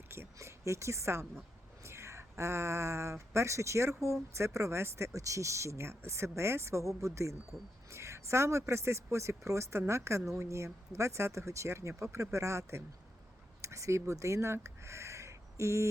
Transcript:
Які саме? В першу чергу це провести очищення себе, свого будинку. Саме простий спосіб — просто накануні 20 червня поприбирати свій будинок. І